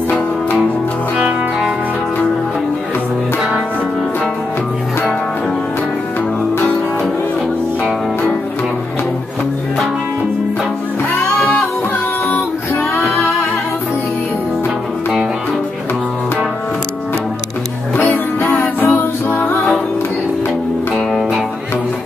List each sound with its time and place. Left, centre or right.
1.1 s music: centre
18.1 s music: left